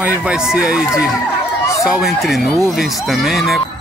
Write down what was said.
Aí vai ser aí de sol entre nuvens também, né?